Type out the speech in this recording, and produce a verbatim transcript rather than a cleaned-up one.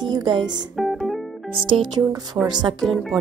See you guys. Stay tuned for succulent.